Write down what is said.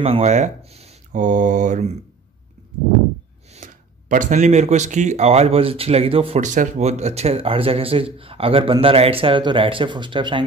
मंगवाया और पर्सनली मेरे को इसकी आवाज़ बहुत अच्छी लगी। तो फुटस्टेप्स बहुत अच्छे हर जगह से, अगर बंदा राइट से आया तो राइट से फुटस्टेप्स आएंगे।